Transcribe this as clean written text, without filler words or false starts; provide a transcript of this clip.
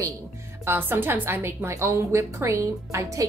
Sometimes I make my own whipped cream. I take